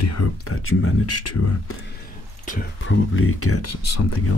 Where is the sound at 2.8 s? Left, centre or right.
Left.